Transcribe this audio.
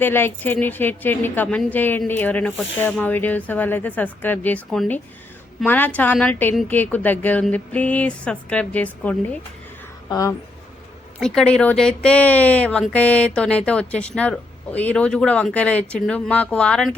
Like చేయండి, share చేయండి, comment చేయండి. ఎవరైనా కొత్తగా మా వీడియోస్ వాళ్ళైతే సబ్స్క్రైబ్ చేసుకోండి. మన ఛానల్ 10Kకు దగ్గర ఉంది, ప్లీజ్ సబ్స్క్రైబ్ చేసుకోండి. ఇక్కడ ఈరోజైతే వంకాయతోనైతే వచ్చేసినారు. ఈరోజు కూడా వంకాయలు తెచ్చిండు. మాకు వారానికి.